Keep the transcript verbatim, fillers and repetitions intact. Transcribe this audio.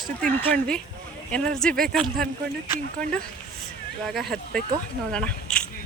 ಅಷ್ಟು ತಿನ್ಕೊಂಡ್ವಿ, ಎನರ್ಜಿ ಬೇಕಂತ ಅಂದ್ಕೊಂಡು ತಿನ್ಕೊಂಡು ಇವಾಗ ಹತ್ತಬೇಕು, ನೋಡೋಣ.